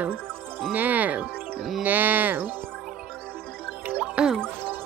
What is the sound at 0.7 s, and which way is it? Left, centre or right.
Speech, right.